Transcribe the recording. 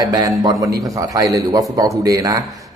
แบรนด์บอลวันนี้ภาษาไทยเลยหรือว่าฟุตบอลทูเดย์นะ